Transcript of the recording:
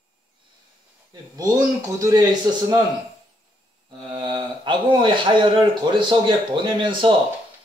무은 구들에 있어서는 아궁의 하열을 고래 속에 보내면서.